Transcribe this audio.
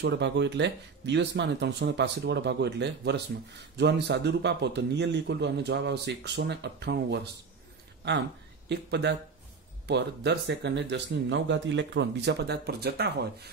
વડે ભાગો એટલે દિવસમાં અને 365 વડે ભાગો એટલે વર્ષમાં. જો આની સાદું રૂપ આપો તો nearly equal to આનો જવાબ આવશે 198 વર્ષ. આમ એક પદાર્થ પર દર સેકન્ડે 10ની 9 ઘાત ઇલેક્ટ્રોન બીજા પદાર્થ પર જતા હોય.